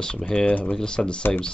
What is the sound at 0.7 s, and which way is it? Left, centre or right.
Speech, centre.